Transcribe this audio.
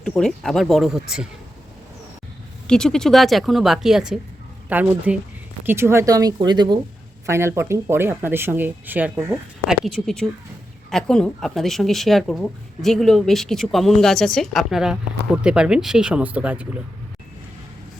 একটু করে আবার বড় হচ্ছে। কিছু কিছু গাছ এখনও বাকি আছে, তার মধ্যে কিছু হয়তো আমি করে দেবো ফাইনাল পটিং, পরে আপনাদের সঙ্গে শেয়ার করব। আর কিছু কিছু এখনও আপনাদের সঙ্গে শেয়ার করব, যেগুলো বেশ কিছু কমন গাছ আছে, আপনারা করতে পারবেন সেই সমস্ত গাছগুলো।